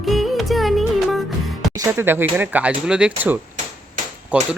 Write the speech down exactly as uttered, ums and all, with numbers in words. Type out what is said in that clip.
কি জানি মা। সাথে দেখো এখানে কাজগুলো দেখছো কতটা।